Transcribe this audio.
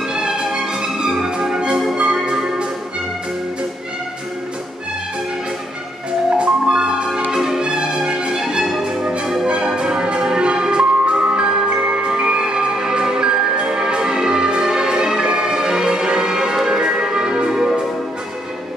(no speech)